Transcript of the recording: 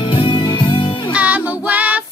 I'm a